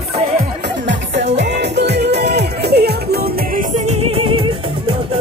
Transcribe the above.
Над селом пливе яблуневий сніг.